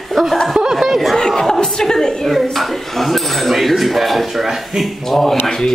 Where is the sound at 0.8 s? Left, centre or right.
Centre.